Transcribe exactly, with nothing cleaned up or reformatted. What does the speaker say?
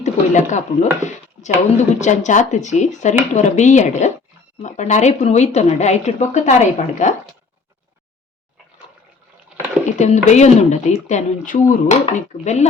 ಪೋಯ್ಲಕ್ಕ ಆಪುಂಡು. ಅಂಚ ಉಂದು ಗುಚ್ಚ ಅಂಚ ಆತುಜಿ, ಸರಿಟ್ ವರ ಬೇಯ್ಯಡ್ ಪಂಡ ಅರೇಪುನು ಒಯ್ತೊನಡ್ ಐಟ್ ಬೊಕ್ಕ ತಾರಾಯಿ ಪಾಡ್ಗ. ಇತ್ತೆ ಒಂದು ಬೇಯೊಂದುಂಡತೆ. ಇತ್ತೆ ಒಂಚೂರು ನೆಕ್ಕ್ ಬೆಲ್ಲ.